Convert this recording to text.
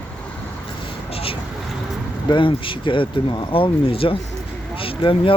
Benim şikayetimi almayacağım. İşlem yap.